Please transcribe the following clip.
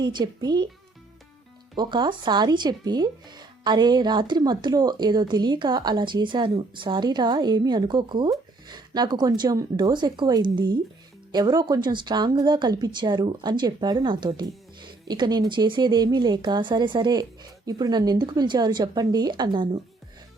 చెప్పి ఒక సారీ చెప్పి, అరే రాత్రి మత్తులో ఏదో తెలియక అలా చేశాను, సారీరా, ఏమీ అనుకోకు, నాకు కొంచెం డోస్ ఎక్కువైంది, ఎవరో కొంచెం స్ట్రాంగ్గా కల్పించారు అని చెప్పాడు నాతోటి. ఇక నేను చేసేదేమీ లేక సరే సరే ఇప్పుడు నన్ను ఎందుకు పిలిచారు చెప్పండి అన్నాను.